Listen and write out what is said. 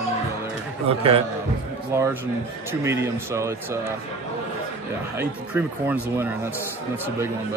There. Okay. Large and two medium, so it's yeah. I eat the cream of corn's the winner, and that's the big one. But.